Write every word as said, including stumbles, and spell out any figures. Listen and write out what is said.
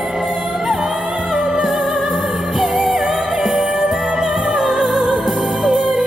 기억에 남아.